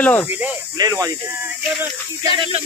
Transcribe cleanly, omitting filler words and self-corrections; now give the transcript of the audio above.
लो। ले लूंगा जी।